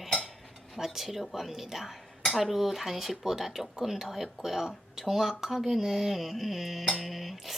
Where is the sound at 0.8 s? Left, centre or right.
Centre.